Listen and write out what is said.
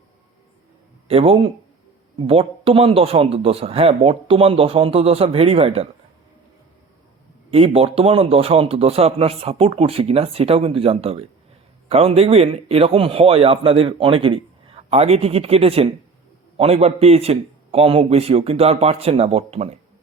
এবং বর্তমান দশা অন্তর্দশা, হ্যাঁ, বর্তমান দশা অন্তর্দশা ভেরি ভাইটাল। এই বর্তমান দশা অন্তর্দশা আপনার সাপোর্ট করছে কিনা সেটাও কিন্তু জানতে হবে। কারণ দেখবেন এরকম হয় আপনাদের অনেকেরই, আগে টিকিট কেটেছেন, অনেকবার পেয়েছেন, কম হোক বেশি হোক, কিন্তু আর পারছেন না বর্তমানে।